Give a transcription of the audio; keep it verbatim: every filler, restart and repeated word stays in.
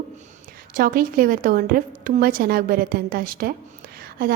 Chocolate flavour ತೊಗೊಂಡ್ರೆ ತುಂಬ ಚೆನ್ನಾಗಿ ಬರುತ್ತೆ ಅಂತ ಅಷ್ಟೇ. ಅದು.